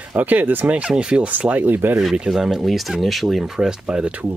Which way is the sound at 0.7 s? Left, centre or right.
Right.